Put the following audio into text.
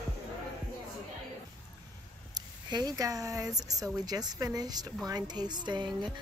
Hey guys, so we just finished wine tasting.